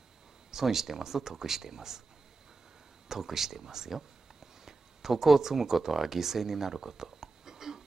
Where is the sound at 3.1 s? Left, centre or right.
Centre.